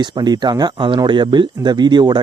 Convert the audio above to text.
பண்ணிட்டாங்க. அதனுடைய பில் இந்த வீடியோவோட.